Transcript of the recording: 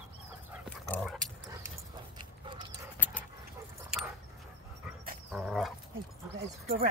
Hey, you guys go.